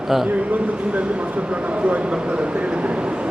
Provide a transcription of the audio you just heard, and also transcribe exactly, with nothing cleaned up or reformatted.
ನೀವು ಇನ್ನೊಂದು ತಿಂಗಳಲ್ಲಿ master plan approve ಆಗಿ ಬರ್ತದೆ ಅಂತ ಹೇಳಿದ್ರಿ.